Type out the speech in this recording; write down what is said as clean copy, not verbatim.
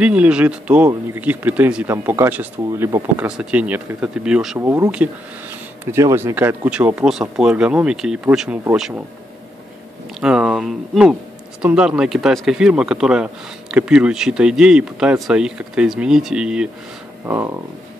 Лежит, то никаких претензий там по качеству либо по красоте нет. Когда ты берешь его в руки, у тебя возникает куча вопросов по эргономике и прочему-прочему. Ну, стандартная китайская фирма, которая копирует чьи-то идеи и пытается их как-то изменить и